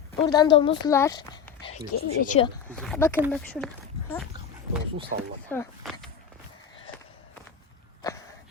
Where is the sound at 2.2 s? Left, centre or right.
Left.